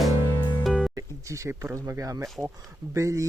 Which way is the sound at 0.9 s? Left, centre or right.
Right.